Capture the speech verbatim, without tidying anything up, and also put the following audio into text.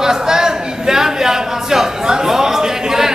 Master dan di Albert Shop. Oh.